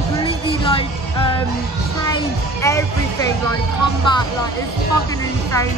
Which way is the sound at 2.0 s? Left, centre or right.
Centre.